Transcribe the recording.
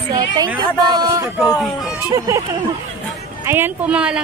So, thank you po. Ayan po mga.